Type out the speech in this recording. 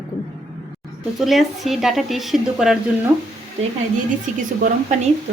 তো চলে আসছি ডাটাটি সিদ্ধ করার জন্য। তো এখানে দিয়ে দিচ্ছি কিছু গরম পানি। তো